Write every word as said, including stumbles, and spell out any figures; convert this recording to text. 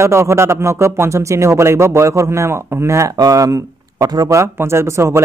অৰ্হতাত আপোনালোকৰ পঞ্চম শ্ৰেণী হ'ব লাগিব। বয়সৰ সীমা সীমা ওঠৰৰ পৰা পঞ্চাছ বছৰ হ'ব।